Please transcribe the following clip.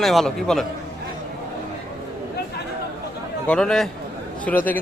ভালো, কি বলেন? গঠনে শুরুতে।